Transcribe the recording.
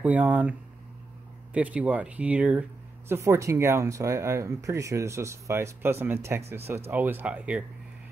Aqueon 50 watt heater. It's a 14 gallon, so I'm pretty sure this will suffice. Plus, I'm in Texas, so it's always hot here.